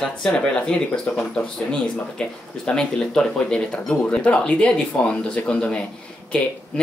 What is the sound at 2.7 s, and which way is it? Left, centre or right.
Speech, centre.